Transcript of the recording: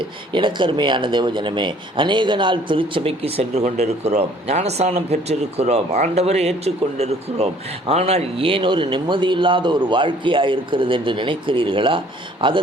எனக்கருமையான தேவஜனமே, அநேக நாள் திருச்சபைக்கு சென்று கொண்டிருக்கிறோம், ஞானஸ்நானம் பெற்றிருக்கிறோம், ஆண்டவரை ஏற்றுக்கொண்டிருக்கிறோம். ஆனால் ஏன் ஒரு நிம்மதி இல்லாத ஒரு வாழ்க்கையாக இருக்கிறது என்று நினைக்கிறீர்களா?